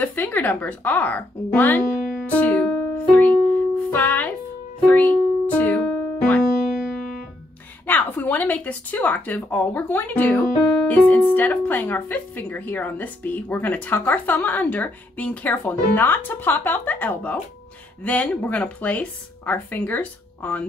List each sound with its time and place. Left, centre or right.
0.0 s speech: left
2.2 s music: left
7.8 s speech: left